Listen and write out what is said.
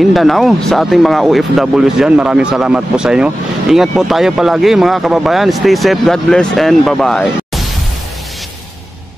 Mindanao, sa ating mga OFWs dyan. Maraming salamat po sa inyo. Ingat po tayo palagi, mga kababayan. Stay safe, God bless, and bye-bye.